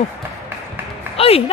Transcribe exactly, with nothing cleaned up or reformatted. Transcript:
Ay!